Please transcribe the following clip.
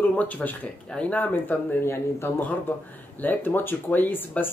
الماتش فشخاك. يعني نعم انت النهارده لعبت ماتش كويس، بس.